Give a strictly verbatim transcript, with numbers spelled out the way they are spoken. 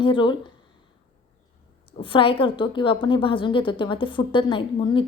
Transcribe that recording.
हे role fry करतो किंवा आपण हे भाजून घेतो तेव्हा ते फुटत नाहीत, म्हणून.